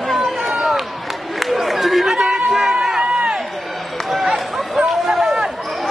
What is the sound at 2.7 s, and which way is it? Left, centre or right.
Run, centre.